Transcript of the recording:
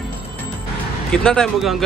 कितना टाइम हो गया अंकल?